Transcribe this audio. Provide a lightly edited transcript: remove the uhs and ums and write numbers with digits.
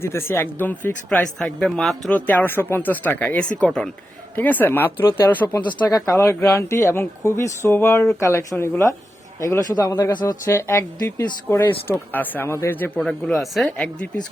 দিতেছি, একদম fixed price থাকবে মাত্র 1350 টাকা, এসি কটন, ঠিক আছে? মাত্র 1350 টাকা, কালার গ্যারান্টি এবং খুবই সোভার কালেকশন এগুলা। এগুলো শুধু আমাদের কাছে হচ্ছে 1-2 পিস করে স্টক আছে। আমাদের যে প্রোডাক্টগুলো আছে 1-2 পিস।